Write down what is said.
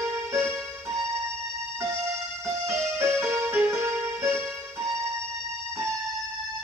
(no speech)